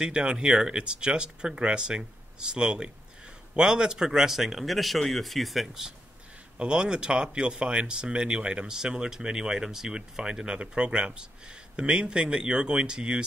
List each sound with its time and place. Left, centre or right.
0.0 s speech: centre